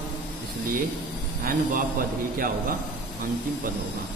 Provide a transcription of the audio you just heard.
इसलिए nवां पद ही क्या होगा, अंतिम पद होगा।